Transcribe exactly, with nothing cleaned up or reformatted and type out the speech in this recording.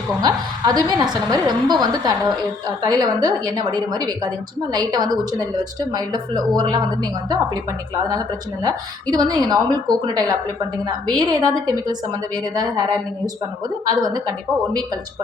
வச்சுக்கோங்க. அதுவுமே நான் சொன்ன மாதிரி ரொம்ப வந்து தலை தலையில் வந்து எண்ணெய் வடிகிற மாதிரி வைக்காதீங்க. சும்மா லைட்டாக வந்து உச்சந்தலையில் வச்சுட்டு மைல்டாக ஃபுல்லாக ஓவரலாக வந்து நீங்கள் வந்து அப்ளை பண்ணிக்கலாம். அதனால பிரச்சனை இல்லை. இது வந்து நீங்கள் normal coconut oil apply பண்ணுறீங்கன்னா, வேறு ஏதாவது கெமிக்கல்ஸ் சம்மந்த வேறு ஏதாவது ஹேர் ஆயில் நீங்கள் யூஸ் பண்ணும்போது அது வந்து கண்டிப்பாக ஒன் வீக் கழிச்சு.